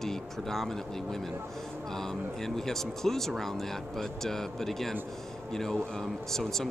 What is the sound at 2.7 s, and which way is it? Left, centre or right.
Speech, centre.